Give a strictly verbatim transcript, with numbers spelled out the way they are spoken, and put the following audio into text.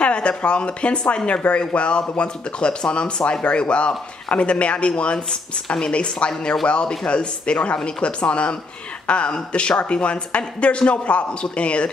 I haven't had that problem. The pins slide in there very well. The ones with the clips on them slide very well. I mean, the Mambi ones, I mean, they slide in there well because they don't have any clips on them. Um, the Sharpie ones, I mean, there's no problems with any of the